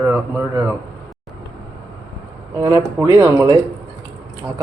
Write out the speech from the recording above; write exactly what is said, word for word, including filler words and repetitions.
മുരടണം. അങ്ങനെ പുളി നമ്മൾ ആ.